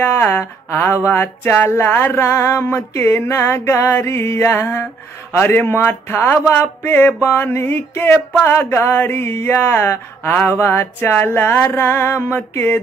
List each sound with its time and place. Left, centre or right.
0.0 s speech: left